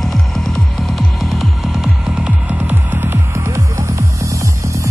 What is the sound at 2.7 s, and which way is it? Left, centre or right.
Music, right.